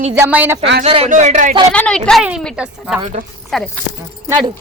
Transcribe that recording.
నిజమైన ఫ్రెండ్షిప్. సరే, నువ్వు ఇటురా, ఇటురా. సరే, నన్ను ఇట్రా, నేను ఇటు వస్తా. ఇటురా. సరే నడు.